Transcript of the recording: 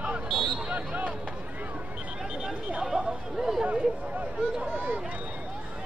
Really?